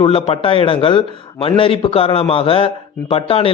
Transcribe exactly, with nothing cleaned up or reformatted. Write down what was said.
உள்ள பட்டா இடங்கள் மண்ணரிப்பு காரணமாக பட்டா.